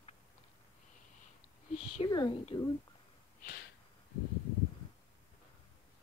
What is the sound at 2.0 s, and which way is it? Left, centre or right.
Speech, centre.